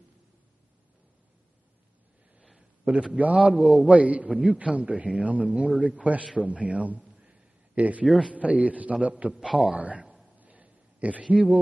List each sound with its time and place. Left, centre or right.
2.8 s a man's voice: right
3.3 s a man's voice: right
3.8 s a man's voice: right
6.3 s a sound: right
8.2 s a man's voice: right
10.3 s a sound: right